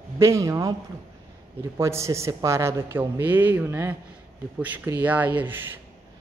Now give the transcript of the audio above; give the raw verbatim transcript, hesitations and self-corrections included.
Bem amplo. Ele pode ser separado aqui ao meio, né? Depois criar aí as,